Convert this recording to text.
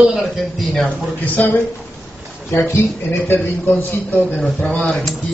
Toda la Argentina, porque saben que aquí, en este rinconcito de nuestra amada Argentina,